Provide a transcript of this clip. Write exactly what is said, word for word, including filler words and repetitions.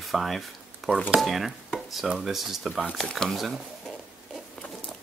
Five portable scanner. So this is the box it comes in.